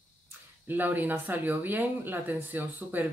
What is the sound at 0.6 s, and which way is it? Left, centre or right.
Speech, right.